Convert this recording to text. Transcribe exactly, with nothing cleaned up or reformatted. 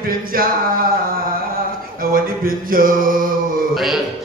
Bremja, ɛwɔ ne bremja.